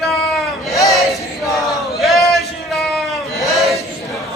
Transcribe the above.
Jai Shri Ram.